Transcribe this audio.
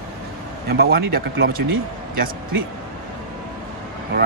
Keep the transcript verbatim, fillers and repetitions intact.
Yang bawah ni dia akan keluar macam ni. Just klik.